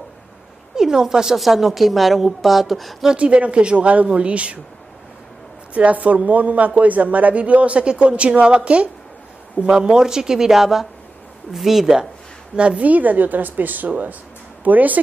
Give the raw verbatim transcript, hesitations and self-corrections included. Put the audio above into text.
E não, não queimaram o pato, não tiveram que jogá-lo no lixo. Transformou numa coisa maravilhosa que continuava quê? Uma morte que virava vida, na vida de outras pessoas. Por isso.